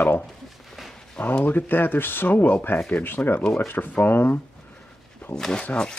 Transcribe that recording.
Oh, look at that. They're so well packaged. Look at that little extra foam. Pull this out.